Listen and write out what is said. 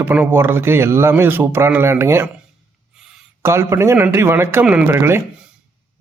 பண்ண போடுறதுக்கு எல்லாமே சூப்பரான லேண்டுங்க. கால் பண்ணுங்கள். நன்றி, வணக்கம் நண்பர்களே.